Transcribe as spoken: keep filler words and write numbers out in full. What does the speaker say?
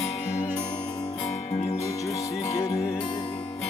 Inútil se querer.